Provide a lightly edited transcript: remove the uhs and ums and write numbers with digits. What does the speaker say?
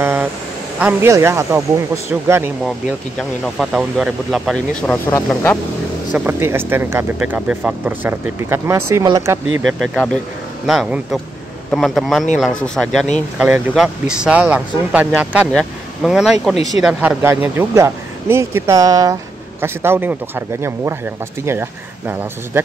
Ambil ya atau bungkus juga nih mobil Kijang Innova tahun 2008 ini, surat-surat lengkap seperti STNK, BPKB, faktur sertifikat masih melekat di BPKB. Nah, untuk teman-teman nih langsung saja nih kalian juga bisa langsung tanyakan ya mengenai kondisi dan harganya juga. Nih kita kasih tahu nih untuk harganya murah yang pastinya ya. Nah, langsung saja.